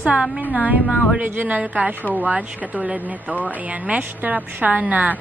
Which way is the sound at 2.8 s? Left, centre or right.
Right.